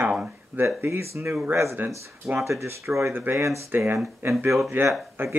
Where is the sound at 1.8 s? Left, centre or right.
Right.